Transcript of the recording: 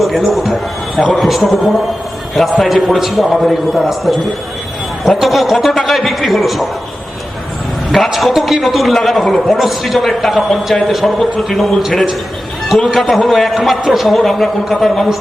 গেল কোথায়? এখন প্রশ্ন করবো না? রাস্তায় যে পড়েছিল আমাদের এই গোটা রাস্তা জুড়ে কত কত টাকায় বিক্রি হলো সব গাছ, কত কি নতুন লাগানো হলো। বনসৃজনের টাকা পঞ্চায়েতে সর্বত্র তৃণমূল ছেড়েছে। কলকাতা হলো একমাত্র শহর, আমরা কলকাতার মানুষ।